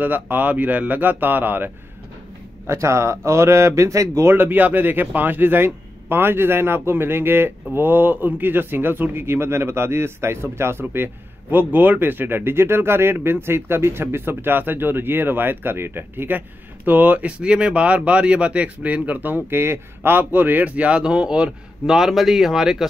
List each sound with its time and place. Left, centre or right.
0.0 s speech: right
2.6 s speech: right
4.3 s a man's voice: right; by 22.8 s centre